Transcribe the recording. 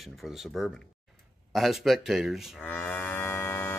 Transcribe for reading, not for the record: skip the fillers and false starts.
For the Suburban. I have spectators.